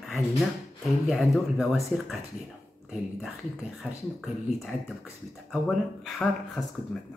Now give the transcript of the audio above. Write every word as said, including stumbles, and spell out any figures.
عندنا كاين اللي عنده البواسير قاتلينه، كاين اللي داخلين، كاين خارجين، وكاين اللي يتعذب كسميتها. اولا الحار خاصك ما.